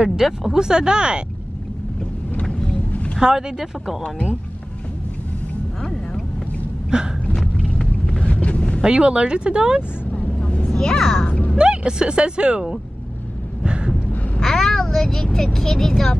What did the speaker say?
Who said that? How are they difficult, Mommy? I don't know. Are you allergic to dogs? Yeah. No, it says who? I'm not allergic to kitties or